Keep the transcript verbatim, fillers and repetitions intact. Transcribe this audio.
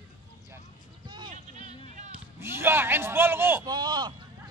Iya, handsball kok.